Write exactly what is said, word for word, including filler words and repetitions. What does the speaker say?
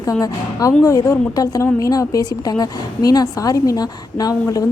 இருக்காங்க. அவங்க ஏதோ ஒரு முட்டாள்தனமாக மீனாவை பேசிவிட்டாங்க. மீனா சாரி மீனா, நான் உங்களை வந்து.